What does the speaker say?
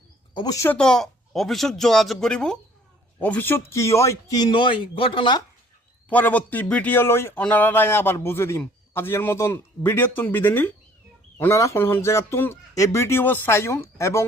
অবশ্য তো অফিসত যোগাযোগ গরিবো, অফিসত কি অয়, কি নয় ঘটনা, পরবর্তী ভিডিও লই অনারারে আঁই আবার বুঝাই দিম। আজিয়ার মতন ভিডিওত্তুন বিদায় নির। অনারা হন হন জাগাত্তুন এই ভিডিও চাইয়ুন এবং